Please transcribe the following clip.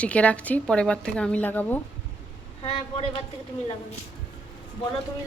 শিখে রাখছি, পরের বার থেকে আমি লাগাবো। হ্যাঁ, পরের বার থেকে তুমি লাগাবে, বলো তুমি।